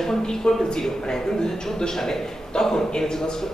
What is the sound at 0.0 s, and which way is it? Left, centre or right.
A man's voice, centre.